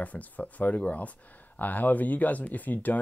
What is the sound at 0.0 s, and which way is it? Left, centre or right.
Speech, left.